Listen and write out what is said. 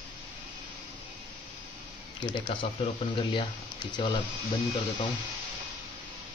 केटेक का software open कर लिया, पीछे वाला बंद कर देता हूँ।